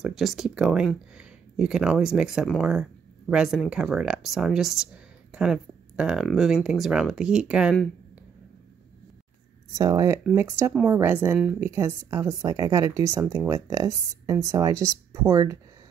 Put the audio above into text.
Like, just keep going. You can always mix up more resin and cover it up. So I'm just kind of moving things around with the heat gun. So I mixed up more resin because I was like, I got to do something with this. And so I just poured